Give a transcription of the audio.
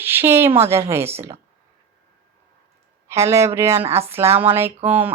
সেই মজার হয়েছিল। হ্যালো এভরিওয়ান, আসসালামু আলাইকুম।